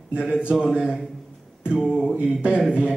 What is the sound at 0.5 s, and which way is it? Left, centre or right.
A man's voice, centre.